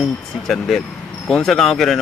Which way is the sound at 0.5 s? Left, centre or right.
Centre.